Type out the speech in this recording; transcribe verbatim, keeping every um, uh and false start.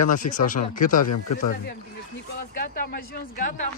Elena fix așa, cât avem, cât avem? Nicolas, gata, am ajuns, gata, am.